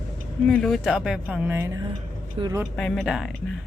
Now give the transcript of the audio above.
ไม่รู้จะเอาไปฝั่งไหนนะคะ คือรถไปไม่ได้นะ